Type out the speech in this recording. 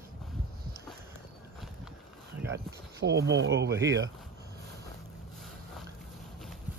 I got four more over here.